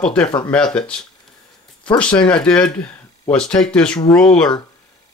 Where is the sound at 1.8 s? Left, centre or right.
Centre.